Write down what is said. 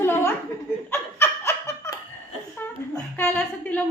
काल असं तिला.